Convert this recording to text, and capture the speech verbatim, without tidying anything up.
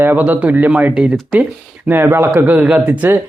ദേവത തുല്യമായിട്ട് ഇരുത്തി വിളക്കൊക്കെ കത്തിച്ച്.